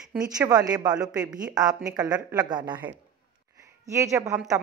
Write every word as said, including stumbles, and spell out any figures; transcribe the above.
नीचे वाले बालों पे भी आपने कलर लगाना है। ये जब हम।